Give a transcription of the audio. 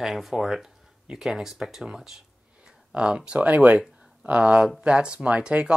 Paying for it, you can't expect too much. So anyway, that's my take.